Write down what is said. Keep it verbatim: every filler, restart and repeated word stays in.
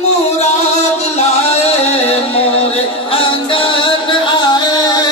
मुराद लाए मोरे आंगन आए।